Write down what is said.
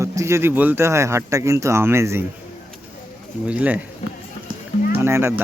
সত্যি যদি বলতে হয় হাটটা কিন্তু আমেজিং, বুঝলে, মানে একটা।